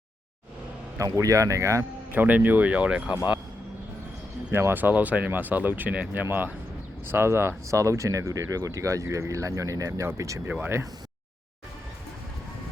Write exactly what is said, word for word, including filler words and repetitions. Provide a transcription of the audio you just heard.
တောင်ကိုရီးယားနိုင်ငံဖြောင်းတဲ့မြို့ကိုရောက်တဲ့အခါမှာမြန်မာစားသောက်ဆိုင်တွေမှာစားသောက်ခြင်းနဲ့မြန်မာစားစားစားသောက်ခြင်းတဲ့သူတွေအတွက်ကိုဒီကယူရပြီးလမ်းညွှန်နေနဲ့မြောက်ပေးခြင်းဖြစ်ပါတယ်။